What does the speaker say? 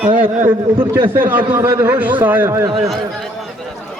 Evet, Umut Keser, Abdülkadir Hoş sahaya.